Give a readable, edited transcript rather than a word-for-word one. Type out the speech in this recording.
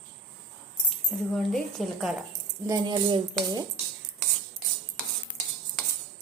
ఇదిగోండి జీలకర్ర, ధనియాలు వేగిపోయాయి.